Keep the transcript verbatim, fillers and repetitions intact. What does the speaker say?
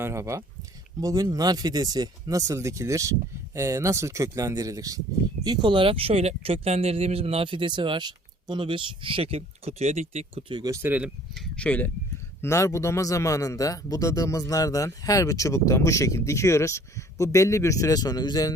Merhaba. Bugün nar fidesi nasıl dikilir, nasıl köklendirilir? İlk olarak şöyle köklendirdiğimiz bir nar fidesi var. Bunu biz şu şekil kutuya diktik. Kutuyu gösterelim. Şöyle nar budama zamanında budadığımız nardan her bir çubuktan bu şekilde dikiyoruz. Bu belli bir süre sonra üzerinde